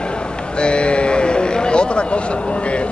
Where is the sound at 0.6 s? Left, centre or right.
Left.